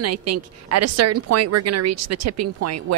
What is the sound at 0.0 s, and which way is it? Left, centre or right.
A woman's voice, right.